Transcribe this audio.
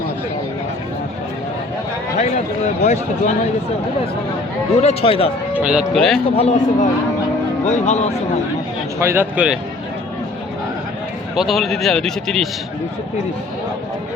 ভাই না, বয়স তো জোয়ান হয়ে গেছে। দুটো 6 দাঁত। 6 দাঁত করে। বয়স তো ভালো আছে ভাই, বয়স ভালো আছে ভাই। 6 দাঁত করে কত হলে দিতে যাবে? 230। 230।